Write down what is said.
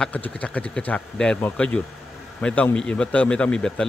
กกระจึกกระชักกระจึกกระชักแดดหมดก็หยุด ไม่ต้องมีอินเวอร์เตอร์ไม่ต้องมีแบตเตอรี่